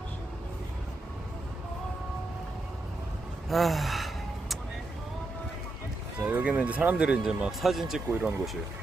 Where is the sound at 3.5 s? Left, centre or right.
Centre.